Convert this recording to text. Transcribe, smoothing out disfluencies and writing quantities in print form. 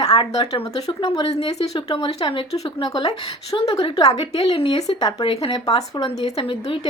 8-10টার মতো শুকনো মরিচ নিয়েছি। শুকনো মরিচটা আমি একটু শুকনো কলায় সুন্দর করে একটু আগে টেলে নিয়েছি। তারপরে এখানে পাঁচফোড়ন দিয়েছি আমি 2।